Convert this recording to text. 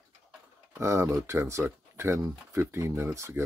About 10, 15 minutes to get